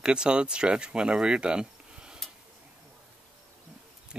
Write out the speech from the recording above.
Good solid stretch whenever you're done.